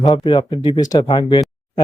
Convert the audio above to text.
ভাবে আপনি ডিভাইসটা ভাঙবেন।